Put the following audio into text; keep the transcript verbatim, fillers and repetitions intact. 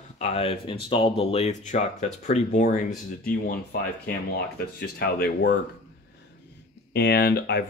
I've installed the lathe chuck. That's pretty boring. This is a D one five cam lock. That's just how they work. And I've